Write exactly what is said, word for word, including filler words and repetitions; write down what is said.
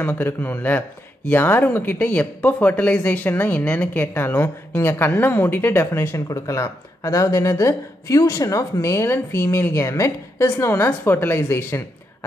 நமக்கு இருக்கணும்ல. யார் உங்ககிட்ட எப்போ ஃபர்டிலைசேஷன்னா என்னன்னு கேட்டாலும் நீங்கள் கண்ணை மூடிட்டு டெஃபினேஷன் கொடுக்கலாம். அதாவது என்னது? Fusion of male and female gamete is known as fertilization.